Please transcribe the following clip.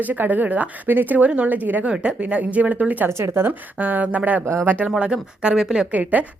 കടുക് ഇടുക. പിന്നെ ഇച്ചിരി ഒരു നുള്ളി ജീരകം ഇട്ട് പിന്നെ ഇഞ്ചി വെളുത്തുള്ളി ചതച്ചെടുത്തതും നമ്മുടെ വറ്റൽമുളകും കറിവേപ്പിലയൊക്കെ ഇട്ട്.